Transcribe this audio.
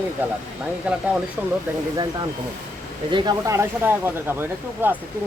Colour, বাঙ্গি কালারটা অনেক সুন্দর, দেখেন ডিজাইনটা আনকমন। এই যে কাপড়টা 250 টাকা গজের কাপড়, এটা টুকরো আছে।